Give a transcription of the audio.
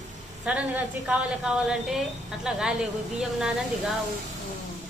సడన్గా వచ్చి కావాలి కావాలంటే అట్లా కాలేవు, బియ్యం నానంది కావు.